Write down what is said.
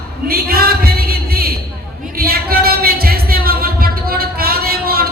నిఘా పెరిగింది. మీరు ఎక్కడో మేము చేస్తే మమ్మల్ని పట్టుకోవడం కాదేమో.